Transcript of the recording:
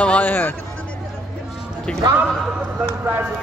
भाई है, ठीक है।